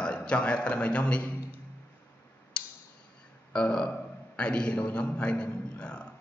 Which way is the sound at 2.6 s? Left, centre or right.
Centre.